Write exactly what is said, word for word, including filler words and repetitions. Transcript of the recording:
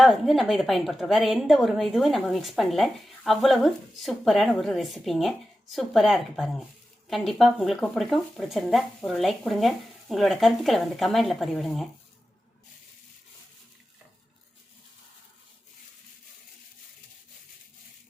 வந்து நம்ம இதை பயன்படுத்துகிறோம். வேறு எந்த ஒரு இதுவும் நம்ம மிக்ஸ் பண்ணல. அவ்வளவு சூப்பரான ஒரு ரெசிபிங்க. சூப்பராக இருக்குது பாருங்கள். கண்டிப்பாக உங்களுக்கும் பிடிக்கும். பிடிச்சிருந்தா ஒரு லைக் கொடுங்க. உங்களோட கருத்துக்களை வந்து கமெண்டில் பதிவிடுங்க.